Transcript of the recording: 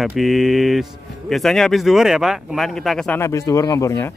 Biasanya habis duhur ya Pak. Kemarin kita ke sana habis duhur ngombornya.